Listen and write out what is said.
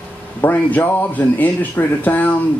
Bring jobs and industry to town.